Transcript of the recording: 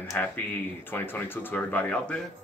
And happy 2022 to everybody out there.